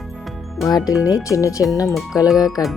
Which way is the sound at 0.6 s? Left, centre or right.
Centre.